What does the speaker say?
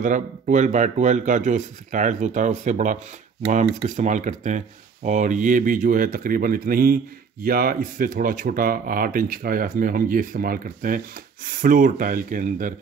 ज़रा 12 बाय 12 का जो टाइल्स होता है उससे बड़ा, वहाँ हम इसको इस्तेमाल करते हैं। और ये भी जो है तकरीबन इतना ही या इससे थोड़ा छोटा 8 इंच का, या इसमें हम ये इस्तेमाल करते हैं फ्लोर टाइल के अंदर।